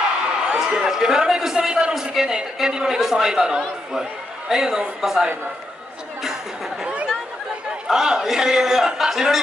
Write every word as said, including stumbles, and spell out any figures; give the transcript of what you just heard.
Let's go, let's go. Pero may gusto itanong si Ken eh. Ken, di ba may gusto ka itanong? What? Ayun oh, basahin mo. Ah, yeah, yeah, yeah. Sino.